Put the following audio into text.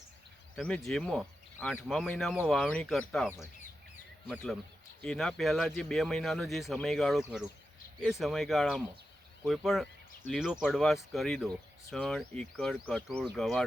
તમે જેમાં આઠમા મહિનામાં વાવણી કરતા હોય, મતલબ એના પહેલાં જે 2 મહિનાનો જે સમયગાળો ખરો, એ સમયગાળામાં કોઈપણ લીલો પડવાશ કરી દો, શણ, ઈકડ, કઠોળ, ગવાર.